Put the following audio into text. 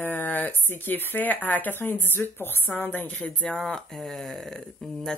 C'est qui est fait à 98% d'ingrédients.